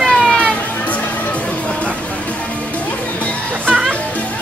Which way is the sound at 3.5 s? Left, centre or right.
Right.